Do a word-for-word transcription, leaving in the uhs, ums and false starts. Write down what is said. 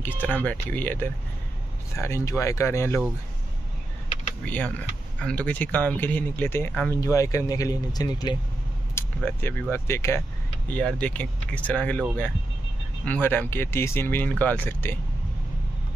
किस तरह बैठी हुई है इधर, सारे इंजॉय कर रहे हैं लोग। अभी हम हम तो किसी काम के लिए निकले थे, हम इंजॉय करने के लिए नहीं थे निकले। वैसे अभी बस देखा है यार, देखें किस तरह के लोग हैं, मुहर्रम के तीस दिन भी नहीं निकाल सकते।